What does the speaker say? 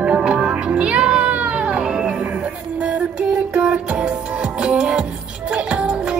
귀여워. 나도 길을 걸어 kiss kiss. 쉽지 않은.